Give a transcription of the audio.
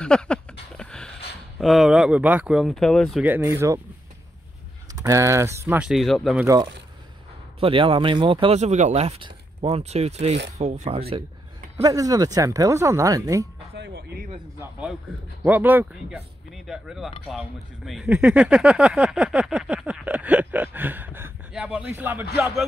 All right, we're back. We're on the pillars. We're getting these up. Smash these up. Then we've got, bloody hell, how many more pillars have we got left? 1, 2, 3, 4, 5, 6. I bet there's another 10 pillars on that, isn't there? I'll tell you what, you need to listen to that bloke. What bloke? You need to get rid of that clown, which is me. Yeah, but at least you'll have a job, won't